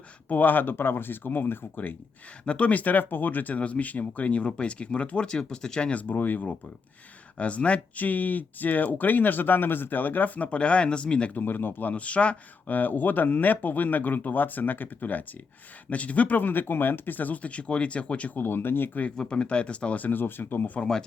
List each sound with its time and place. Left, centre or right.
0.3 s speech: left
2.5 s speech: left
5.9 s speech: left
11.3 s speech: left
12.7 s speech: left
18.3 s speech: left
19.1 s speech: centre; by 20.7 s left